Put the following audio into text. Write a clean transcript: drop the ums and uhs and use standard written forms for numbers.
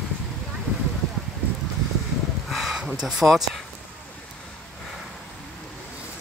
Und der Ford.